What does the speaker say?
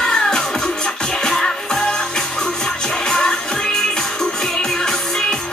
Who taught you how to fuck? Who taught you how to please? Who gave you the secret?